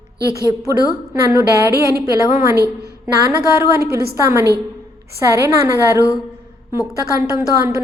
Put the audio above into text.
ఇకెప్పుడు నన్ను డాడీ అని పిలవమని, నాన్నగారు అని పిలుస్తామని. సరే నాన్నగారు, ముక్తకంఠంతో అంటున్న.